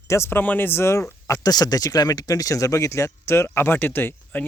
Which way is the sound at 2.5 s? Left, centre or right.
Left.